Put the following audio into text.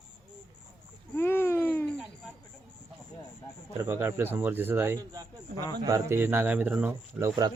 तर बघा, आपल्या समोर दिसत आहे भारतीय नाग आहे मित्रांनो. लवकरात.